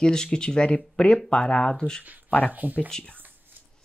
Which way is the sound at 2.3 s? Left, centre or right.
Left.